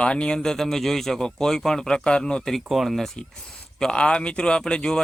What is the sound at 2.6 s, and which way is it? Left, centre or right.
Speech, centre.